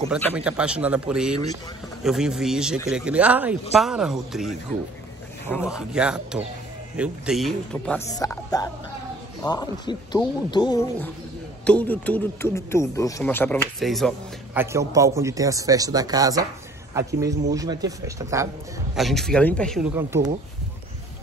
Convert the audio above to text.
Completamente apaixonada por ele. Eu vim virgem, eu queria que ele... Ai, para, Rodrigo. Ai, que gato. Meu Deus, tô passada. Ai, que tudo. Tudo, tudo, tudo, tudo. Deixa eu mostrar pra vocês, ó. Aqui é o palco onde tem as festas da casa. Aqui mesmo hoje vai ter festa, tá? A gente fica bem pertinho do cantor.